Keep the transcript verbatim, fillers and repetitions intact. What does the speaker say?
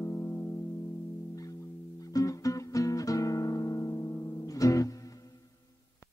(no speech)